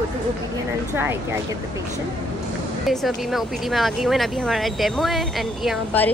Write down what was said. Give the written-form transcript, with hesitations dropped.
To OPD and I'll try कि I get the patient. So अभी मैं OPD में आ गई हूँ एंड अभी हमारा डेमो है एंड यहाँ बारिश।